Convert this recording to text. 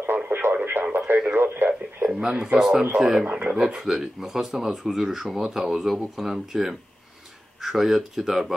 من خوشحال می‌شم و خیلی لطف کردید که من می‌خواستم که لطف دارید، می‌خواستم از حضور شما تقاضا بکنم که شاید که در.